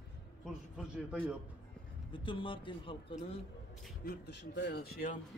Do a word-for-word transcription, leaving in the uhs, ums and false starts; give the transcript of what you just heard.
فرج فرجي طيب. Bütün Mardin halkını, yurt dışında yaşayan.